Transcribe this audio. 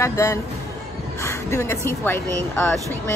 Got done doing a teeth whitening treatment.